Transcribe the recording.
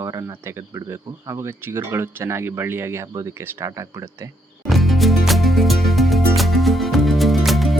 ಕವರನ್ನು ತೆಗೆದು ಬಿಡಬೇಕು. ಆವಾಗ ಚಿಗುರುಗಳು ಚೆನ್ನಾಗಿ ಬಳ್ಳಿಯಾಗಿ ಹಬ್ಬೋದಕ್ಕೆ ಸ್ಟಾರ್ಟ್ ಆಗಿಬಿಡುತ್ತೆ.